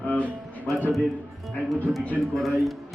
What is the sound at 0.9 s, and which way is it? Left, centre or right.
Speech, centre.